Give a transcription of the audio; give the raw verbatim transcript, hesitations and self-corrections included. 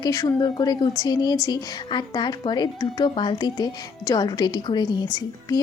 সুন্দর করে গুছিয়ে নিয়েছি আর তারপরে দুটো বালতিতে জল রেডি করে নিয়েছি।